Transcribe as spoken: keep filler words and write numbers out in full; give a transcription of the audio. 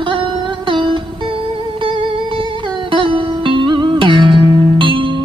(no speech)